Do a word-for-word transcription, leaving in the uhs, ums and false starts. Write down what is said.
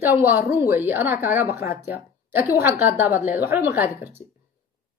Waa run weeye, anaa kaaga maqraatiya, laakiin waxaad qaadaabaad leedahay, waxba ma qaadi kartid.